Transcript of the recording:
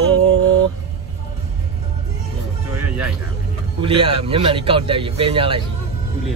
ကျော်ရရိုက်တာ ဦးလေးကမျက်မှန်လေးကောက်တက်ပြီးပဲများလိုက်ပြီ။ ဦးလေး။